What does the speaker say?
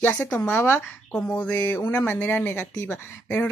Ya se tomaba como de una manera negativa, pero en